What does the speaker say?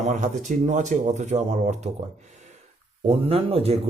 আমার হাতে চিহ্ন আছে অথচ আমার অর্থ কয়। অন্যান্য যেগুলো।